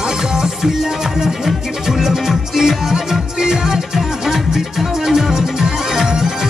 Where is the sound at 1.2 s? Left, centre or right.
Centre.